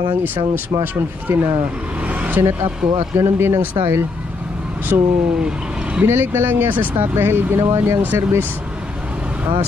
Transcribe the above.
Ang isang Smash 150 na sinet up ko at ganun din ang style. So binalik na lang niya sa stock dahil ginawa niyang service.